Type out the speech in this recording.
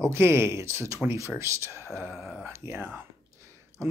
Okay, it's the 21st. Yeah. I'm